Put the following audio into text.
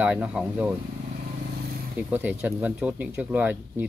Đài nó hỏng rồi thì có thể Trần Văn chốt những chiếc loa như.